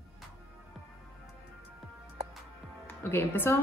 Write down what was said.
Ok, empezó.